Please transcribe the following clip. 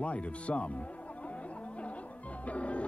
Light of some.